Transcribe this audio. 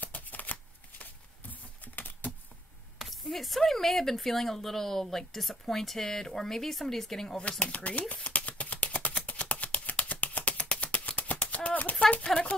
Okay, somebody may have been feeling a little, like, disappointed, or maybe somebody's getting over some grief. But the Five of Pentacles